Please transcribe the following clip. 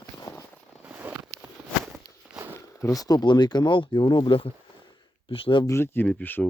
Розтоплений канал, і воно, бляха, пішло. Я б в житті не пішов.